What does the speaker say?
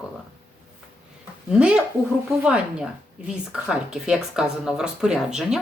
Не угрупування військ Харків, як сказано в розпорядженні.